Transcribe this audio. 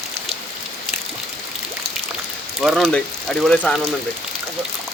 ഒരെണ്ണമുണ്ട്, അടിപൊളി സാധനം ഒന്നുണ്ട്. അപ്പോൾ.